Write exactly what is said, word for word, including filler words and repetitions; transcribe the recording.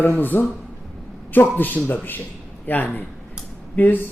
Çok dışında bir şey. Yani biz.